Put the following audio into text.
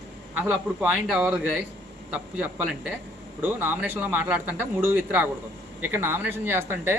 అసలు అప్పుడు పాయింట్ ఎవరు గైస్? తప్పు చెప్పాలంటే ఇప్పుడు నామినేషన్లో మాట్లాడుతుంటే మూడో వ్యక్తి రాకూడదు. ఇక్కడ నామినేషన్ చేస్తుంటే.